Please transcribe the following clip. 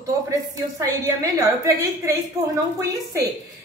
O precinho sairia melhor. Eu peguei três por não conhecer.